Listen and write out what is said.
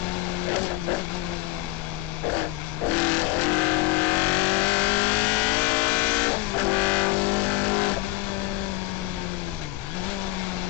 (no speech)